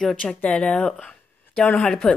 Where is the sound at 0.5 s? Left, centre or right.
Centre.